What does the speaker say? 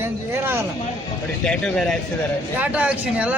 ಏನಾಗಲ್ಲ. ನೋಡಿ, ಟ್ಯಾಟೂ ಬೇರೆ ಹಾಕ್ಸಿದ್ದಾರೆ. ಟ್ಯಾಟೂ ಹಾಕ್ಸಿನಿ ಎಲ್ಲ.